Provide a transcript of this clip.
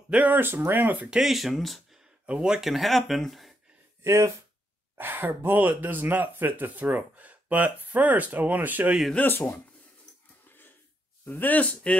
There are some ramifications of what can happen if our bullet does not fit the throat. But first, I want to show you this one. This